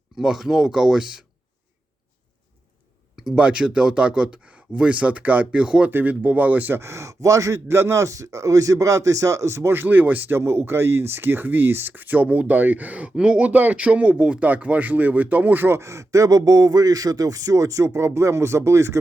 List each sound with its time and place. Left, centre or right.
0.2 s speech: centre
3.2 s speech: centre
6.7 s speech: right
10.3 s speech: right
15.8 s speech: right